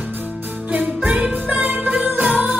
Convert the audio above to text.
Can bring back your love.